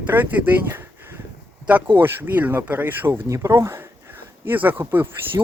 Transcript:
Третій день також вільно перейшов Дніпро і захопив всю.